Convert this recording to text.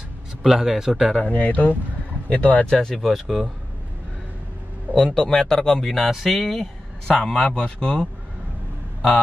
Sebelah kayak saudaranya itu aja sih bosku. Untuk meter kombinasi sama bosku.